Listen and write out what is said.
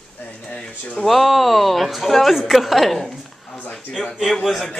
And anyway, she looked Whoa, that was good. I was like, dude, it was a